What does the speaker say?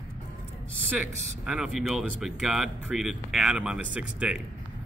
Six. I don't know if you know this, but God created Adam on the sixth day.